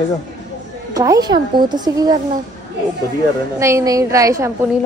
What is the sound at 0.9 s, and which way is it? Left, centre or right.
A woman's voice, centre.